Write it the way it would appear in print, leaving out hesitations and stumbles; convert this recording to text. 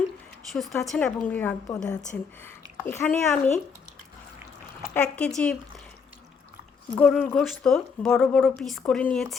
সুস্থ আছেন এবং নিরাপদে আছেন। এখানে আমি 1 কেজি গরুর গোশত বড় বড় পিস করে নিয়েছি।